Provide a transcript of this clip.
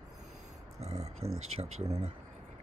I think this chap's a runner.